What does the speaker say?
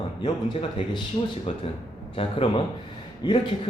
이 문제가 되게 쉬워지거든. 자, 그러면 이렇게.